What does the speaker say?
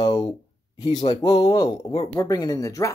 he's like, whoa, whoa, whoa, we're bringing in the drop.